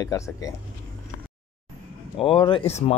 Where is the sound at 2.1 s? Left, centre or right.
Left.